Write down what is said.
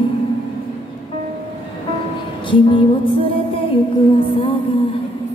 君を連れて行く朝が。